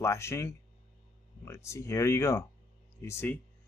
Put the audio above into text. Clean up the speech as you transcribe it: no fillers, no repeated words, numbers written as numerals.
Flashing. Let's see, here you go. You see?